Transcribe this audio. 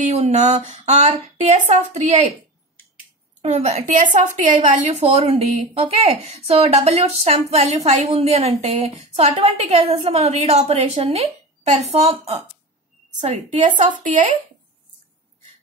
ఉన్నా or TS of ti value 4 ఉండి, okay, so W stamp value 5 ఉంది అని అంటే, సో అటువంటి కేసెస్ లో మనం రీడ్ ఆపరేషన్ ని perform, sorry, TS of TI.